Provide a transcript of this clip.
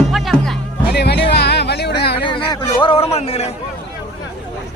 வழி வழி வா, வழி விடுங்க, வழி விடுங்க. கொஞ்சம் ஓர ஓரமா நின்னுங்கண்ணே.